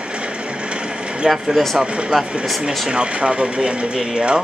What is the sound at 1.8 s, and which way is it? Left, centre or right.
Speech, right.